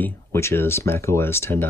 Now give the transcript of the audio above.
which is macOS 10.